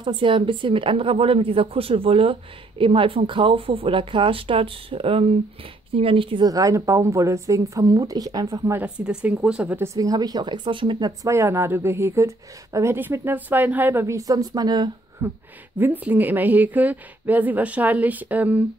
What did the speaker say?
Das ja ein bisschen mit anderer Wolle, mit dieser Kuschelwolle, eben halt von Kaufhof oder Karstadt. Ich nehme ja nicht diese reine Baumwolle, deswegen vermute ich einfach mal, dass sie deswegen größer wird. Deswegen habe ich ja auch extra schon mit einer Zweiernadel gehäkelt, weil hätte ich mit einer zweieinhalber, wie ich sonst meine Winzlinge immer häkel, wäre sie wahrscheinlich